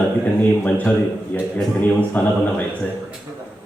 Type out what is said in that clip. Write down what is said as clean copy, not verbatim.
की त्यांनी मंचावर या ठिकाणी येऊन स्थानापन्न व्हायचं आहे.